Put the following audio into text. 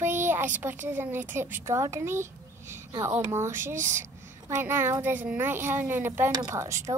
I spotted an eclipse Dradani at All Marshes. Right now there's a night heron and a Bonaparte still.